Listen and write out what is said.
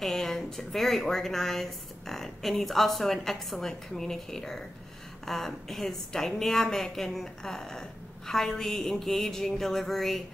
and very organized, and he's also an excellent communicator. His dynamic and highly engaging delivery.